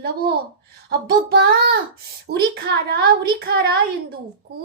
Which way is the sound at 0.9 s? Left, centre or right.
Right.